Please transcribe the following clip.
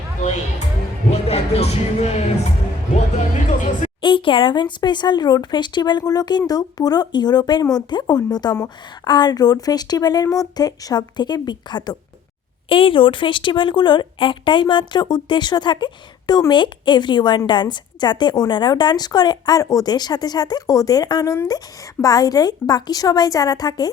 এই caravan special road ফেস্টিভ্যালগুলো কিন্তু পুরো ইউরোপের মধ্যে অন্যতম আর রোড ফেস্টিভ্যালের মধ্যে সবথেকে বিখ্যাত। এই রোড ফেস্টিভ্যালগুলোর একটাই মাত্র উদ্দেশ্য থাকে, to make everyone dance, যাতে ওনারাও ডান্স করে আর ওদের সাথে সাথে ওদের আনন্দে বাইরে বাকি সবাই যারা থাকে।